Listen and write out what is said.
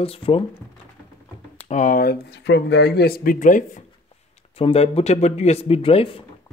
From the USB drive, from the bootable USB drive.